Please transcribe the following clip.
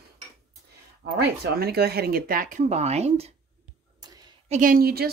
All right, so I'm going to go ahead and get that combined. Again, you just